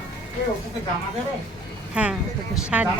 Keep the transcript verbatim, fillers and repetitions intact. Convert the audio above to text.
হ্যাঁ, শার্ট।